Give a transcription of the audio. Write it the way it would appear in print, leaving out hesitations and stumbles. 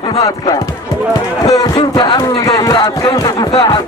Caafimaadka, xoojinta amniga iyo adkaynta difaaca.